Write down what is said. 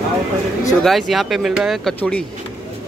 So guys यहाँ पे मिल रहा है कचौड़ी।